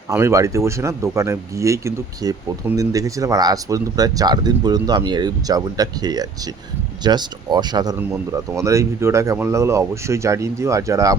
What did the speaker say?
আমি বাড়িতে বসে না, দোকানে গিয়েই কিন্তু খেয়ে প্রথম দিন দেখেছিলাম, আর আজ পর্যন্ত প্রায় 4 দিন পর্যন্ত আমি এই চাউমিনটা খেয়ে যাচ্ছি। জাস্ট অসাধারণ বন্ধুরা। তোমাদের এই ভিডিওটা কেমন লাগলো অবশ্যই জানিয়ে দিও। আর যারা